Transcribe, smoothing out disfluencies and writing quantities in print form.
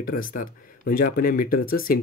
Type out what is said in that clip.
असतात. म्हणजे आपण या मीटरचं.